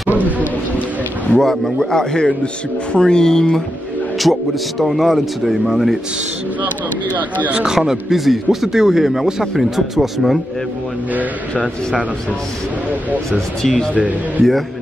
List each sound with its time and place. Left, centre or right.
0.1 s a sound: right
1.4 s speech: centre
4.2 s speech: centre
7.1 s speech: left
7.6 s a man's voice: centre
13.6 s speech: centre
13.9 s speech: right